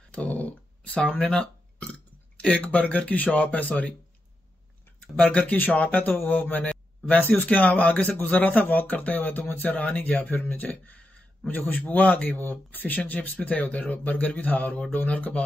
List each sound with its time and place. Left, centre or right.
0.1 s a sound: left
2.4 s a man's voice: left
5.1 s a man's voice: left